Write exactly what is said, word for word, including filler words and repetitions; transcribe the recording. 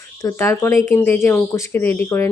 তো তারপরেই কিন্তু এই যে অঙ্কুশকে রেডি করে।